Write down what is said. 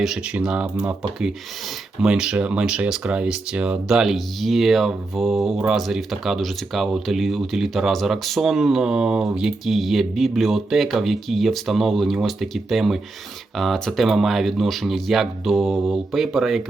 Чи навпаки менша яскравість. Далі є у Razerів така дуже цікава утиліта Razer Axon, в якій є бібліотека, в якій є встановлені ось такі теми. Ця тема має відношення як до wallpaper, як